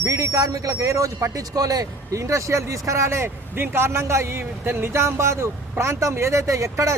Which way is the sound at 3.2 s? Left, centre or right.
Right.